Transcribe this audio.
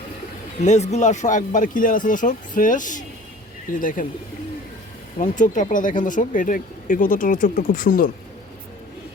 লেজগুলো একবার ক্লিয়ার আছে দর্শক, ফ্রেশ। এই যে দেখেন, এবং চোখটা আপনারা দেখেন দর্শক, এটা এই কবুতরটার চোখটা খুব সুন্দর।